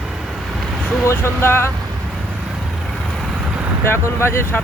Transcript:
শুভ সন্ধ্যা। তো এখন বাজে।